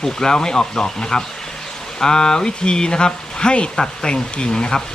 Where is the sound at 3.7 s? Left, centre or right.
Left.